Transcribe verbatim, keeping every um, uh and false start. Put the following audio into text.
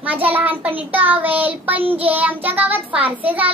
माझ्या लहानपणी टॉवेल, पंजे आमच्या गावात फारसे झाले.